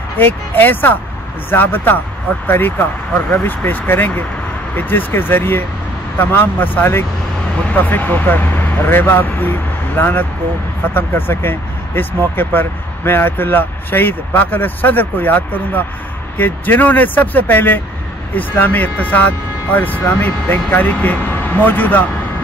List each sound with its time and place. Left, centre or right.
0.2 s speech: left